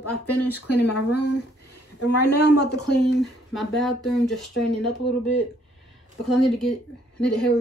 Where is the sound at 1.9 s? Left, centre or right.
Left.